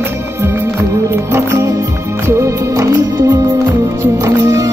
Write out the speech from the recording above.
मंजूर हमें जो भी तू चुने।